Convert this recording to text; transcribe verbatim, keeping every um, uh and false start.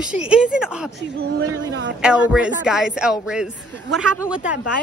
She is an op. She's literally not. L Riz, guys. L Riz. What happened with that bio?